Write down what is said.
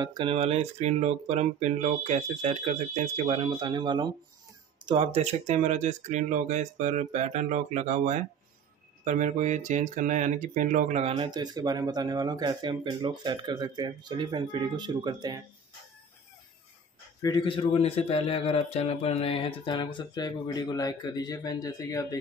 बात करने वाले हैं स्क्रीन लॉक पर हम पिन लॉक कैसे सेट कर सकते हैं, इसके बारे में बताने वाला हूँ। तो आप देख सकते हैं मेरा जो स्क्रीन लॉक है इस पर पैटर्न लॉक लगा हुआ है, पर मेरे को ये चेंज करना है, यानी कि पिन लॉक लगाना है। तो इसके बारे में बताने वाला हूँ कैसे हम pin lock set कर सकते हैं। चलिए फ्रेंड्स, वीडियो को शुरू करते हैं। वीडियो को शुरू करने से पहले अगर आप चैनल पर नए हैं तो चैनल को सब्सक्राइब और वीडियो को लाइक कर दीजिए। फ्रेंड्स, जैसे कि आप देख